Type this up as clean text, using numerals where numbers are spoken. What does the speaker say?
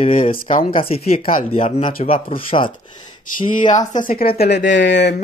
scaun ca să-i fie cald, iar nu ceva prușat. Și astea secretele de